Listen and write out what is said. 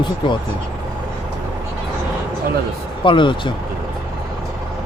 속도가 어때요? 빨라졌어. 빨라졌죠?